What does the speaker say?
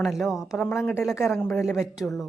ആണല്ലോ. അപ്പോൾ നമ്മൾ അങ്ങോട്ടേലൊക്കെ ഇറങ്ങുമ്പോഴല്ലേ പറ്റുള്ളൂ.